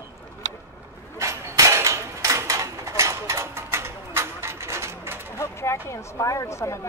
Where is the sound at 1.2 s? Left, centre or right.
Right.